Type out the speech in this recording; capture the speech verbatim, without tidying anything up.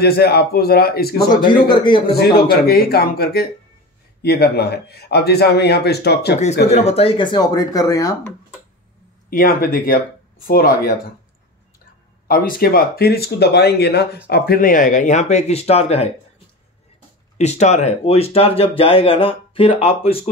जैसे आपको जरा इसकी सावधानी मतलब जीरो करके ही अपने को काम चालू जीरो करके ही काम करना है। करके ये करना है। अब जैसे हमें यहाँ पे स्टॉक चेक कर रहे ओके, इसको जरा हैं, बताइए कैसे ऑपरेट कर रहे हैं आप। यहाँ पे देखिए अब फोर आ गया था। अब इसके बाद फिर इसको दबाएंगे ना, अब फिर नहीं आएगा। यहाँ पे एक स्टार है, स्टार है, वो स्टार जब जाएगा ना फिर आप इसको।